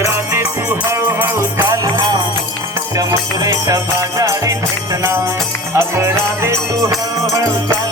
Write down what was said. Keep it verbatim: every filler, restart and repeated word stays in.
राधे तू हळूहळू चालना, त्या मथुरेच्या बाजारी भेटना. अगं राधे तू हळूहळू चाल.